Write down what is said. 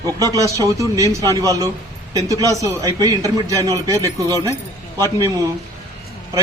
ఒకటో క్లాస్ చదువుతూ నేమ్స్ రాని వాళ్ళు, 10th class అయిపోయి ఇంటర్మీడియట్ జాయిన్ వాళ్ళ పేర్లు ఎక్కువగా ఉన్నాయి. వాటిని మేము.